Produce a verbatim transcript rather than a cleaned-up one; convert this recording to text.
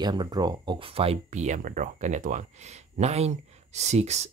M na draw og five P M na draw. Kani ato ang nine, six,